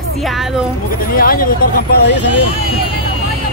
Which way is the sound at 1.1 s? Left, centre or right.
Left.